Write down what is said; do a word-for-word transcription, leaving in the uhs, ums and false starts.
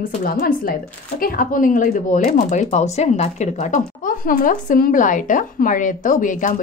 Usable ആണെന്ന് മനസ്സിലായത്. Okay, അപ്പോൾ നിങ്ങൾ ഇതുപോലെ മൊബൈൽ പൗച്ച് ഉണ്ടാക്കിയെടുക്കുക കേട്ടോ. അപ്പോൾ നമ്മൾ സിമ്പിളായിട്ട് മഴയത്ത് ഉപയോഗിക്കാൻ